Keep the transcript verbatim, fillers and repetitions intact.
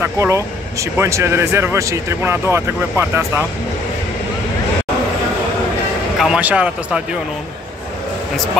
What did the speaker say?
Acolo și băncile de rezervă și tribuna a doua a trecut pe partea asta. Cam așa arată stadionul în spate.